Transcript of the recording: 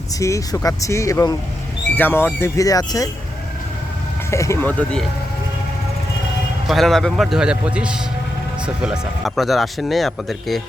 শুকাচ্ছি এবং জামা অর্ধেক ভিজে আছে এই মধ্য দিয়ে। 1 নভেম্বর 2025, সফিউল্লাহ স্যার। আপনারা যারা আসেন নাই আপনাদেরকে